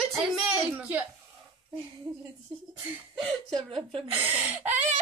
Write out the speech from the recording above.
Tu m'aimes. Que... J'ai dit. J'avais la flemme de.